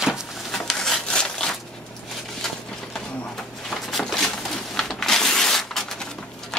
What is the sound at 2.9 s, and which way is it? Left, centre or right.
Pigeon, centre.